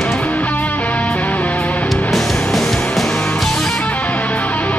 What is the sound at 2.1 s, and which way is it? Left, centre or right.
Music, centre.